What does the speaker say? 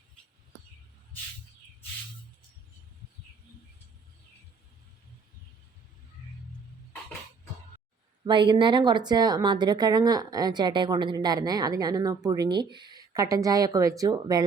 വൈകുന്നേരം കുറച്ച് മധുരക്കിഴങ്ങ് ചേട്ടായി കൊണ്ടുവന്നിട്ടുണ്ടായിരുന്നേ. അത് ഞാനൊന്ന് പുഴുങ്ങി കട്ടൻ ചായയൊക്കെ വെച്ചു.